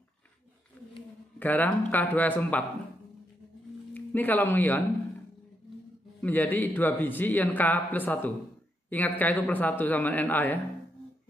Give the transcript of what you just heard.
Garam K2SO4. Ini kalau mengion menjadi 2 biji ion K plus 1. Ingat K itu plus 1 sama Na ya.